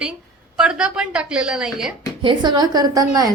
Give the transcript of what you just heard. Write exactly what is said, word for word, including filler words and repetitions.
पडदा पण टाकलेला नाहीये. हे सगळं करताना.